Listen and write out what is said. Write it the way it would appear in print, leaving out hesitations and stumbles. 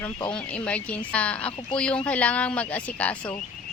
Meron po akong emergency. Ako po yung kailangang mag-asikaso.